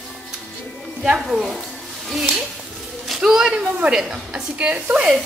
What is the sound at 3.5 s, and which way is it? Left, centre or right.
A woman's voice, centre.